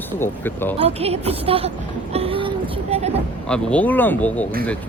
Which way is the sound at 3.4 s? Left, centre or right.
Centre.